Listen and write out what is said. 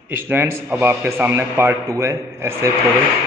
Students, अब आपके सामने पार्ट 2 है ऐसे।